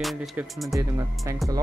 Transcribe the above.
Description में दे दूँगा। Thanks a lot.